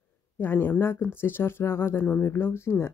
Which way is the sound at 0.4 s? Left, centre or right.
Left.